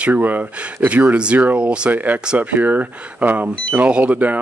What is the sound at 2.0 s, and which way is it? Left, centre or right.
Speech, right.